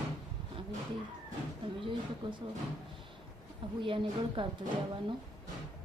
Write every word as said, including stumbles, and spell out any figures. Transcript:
આવી રીતે તમે જોઈ શકો છો, આ હુયાને ગળકાવતો જવાનો.